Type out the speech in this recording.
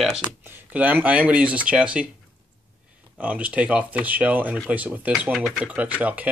Chassis, because I am going to use this chassis. Just take off this shell and replace it with this one with the correct style.